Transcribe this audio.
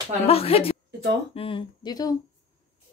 Parang Bakit? Ito? Dito.